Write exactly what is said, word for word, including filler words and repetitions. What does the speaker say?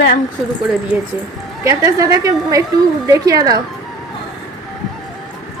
ব্যায়াম শুরু করে দিয়েছে। ক্যাকটাস দাদাকে একটু দেখিয়ে দাও।